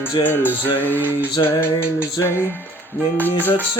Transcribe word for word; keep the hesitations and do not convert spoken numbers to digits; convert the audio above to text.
Będzie lżej, lżej, lżej. Nie, nie zatrzymaj.